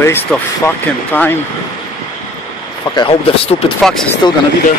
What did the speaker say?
Waste of fucking time. Fuck, I hope the stupid fox is still gonna be there.